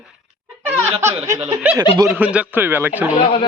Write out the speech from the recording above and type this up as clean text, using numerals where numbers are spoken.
বৰষুণ জাক থৈ বেয়া লাগছিল।